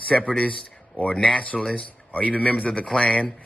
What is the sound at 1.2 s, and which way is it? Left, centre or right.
Speech, left.